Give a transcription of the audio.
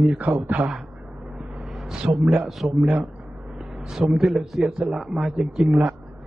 นี่เข้าท่า สมแล้วสมแล้ว สมที่เราเสียสละมาจริงๆละ